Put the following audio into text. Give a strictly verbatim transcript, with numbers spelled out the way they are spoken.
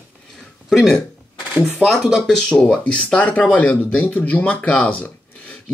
Primeiro, o fato da pessoa estar trabalhando dentro de uma casa.